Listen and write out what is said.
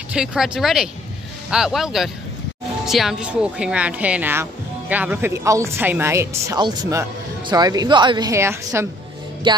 Two creds already. Well good. So yeah, I'm just walking around here now. Gonna have a look at the Ultimate. Sorry, but you've got over here some